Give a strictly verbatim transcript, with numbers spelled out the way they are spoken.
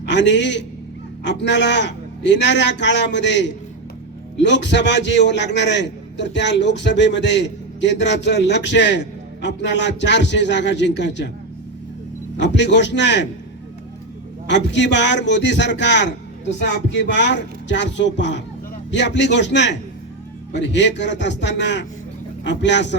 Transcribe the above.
आणि आपणाला येणाऱ्या काळामध्ये लोकसभा जी हो लागणार आहे, तर त्या लोकसभेमध्ये केंद्राचं लक्ष आहे आपणाला चारशे जागा जिंकायच्या. आपली घोषणा आहे, अबकी बार मोदी सरकार, तसं अबकी बार चारसो पार, ही आपली घोषणा आहे. पण हे करत असताना आपल्या.